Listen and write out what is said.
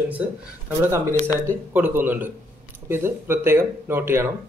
നമ്മുടെ companies act കൊടുക്കുന്നുണ്ട്. അപ്പോൾ ഇത് പ്രത്യേകം നോട്ട് ചെയ്യണം.